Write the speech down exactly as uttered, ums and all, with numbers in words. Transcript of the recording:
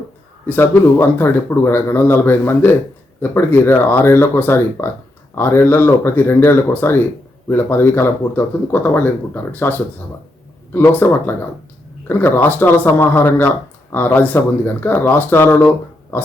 ఈ సభ్యులు one third ఎప్పుడు కూడా రెండు వందల నలభై ఐదు మందే ఎప్పటికీ ర- ఆరేళ్లకోసారి, ప- ఆరేళ్లలో ప్రతి రెండేళ్లకోసారి వీళ్ళ పదవీ కాలం పూర్తవుతుంది, కొత్త వాళ్ళు ఎన్నుకుంటారు. శాశ్వత సభ. లోక్సభ అట్లా కాదు. కనుక రాష్ట్రాల సమాహారంగా ఆ, రాజ్యసభ ఉంది కనుక రాష్ట్రాలలో.